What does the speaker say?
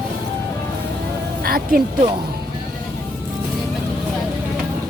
Akin to.